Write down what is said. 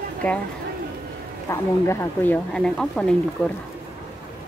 Oke. Tak munggah aku ya, eneng apa ning dhuwur?